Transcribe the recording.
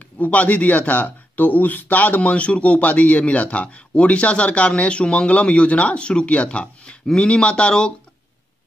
उपाधि दिया था? तो उस्ताद मंसूर को उपाधि ये मिला था। ओडिशा सरकार ने सुमंगलम योजना शुरू किया था। मिनी माता रोग।